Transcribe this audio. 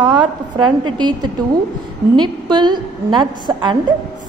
Sharp front teeth to nibble nuts and.